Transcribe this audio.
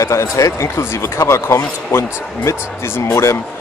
enthält, inklusive Cover kommt und mit diesem Modem.